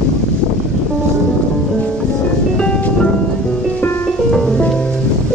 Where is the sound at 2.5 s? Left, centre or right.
Centre.